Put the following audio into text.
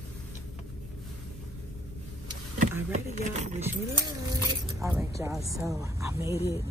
Alrighty, y'all, wish me luck. All right, y'all, so I made it.